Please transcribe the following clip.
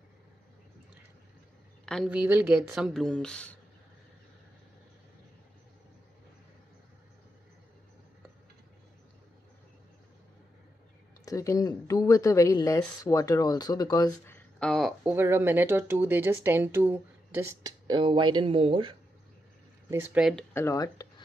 And we will get some blooms. So you can do with a very less water also, because over a minute or two they just tend to just widen more. They spread a lot.